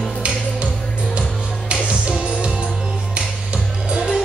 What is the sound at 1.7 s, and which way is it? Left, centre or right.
Music, right.